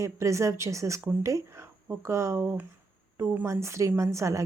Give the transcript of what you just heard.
Preserve చేసేసుకుంటే ఒక 2 months 3 months అలా.